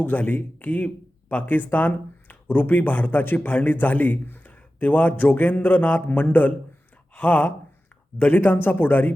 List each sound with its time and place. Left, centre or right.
0.0 s speech: left